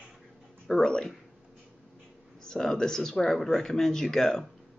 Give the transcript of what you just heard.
early. So this is where I would recommend you go.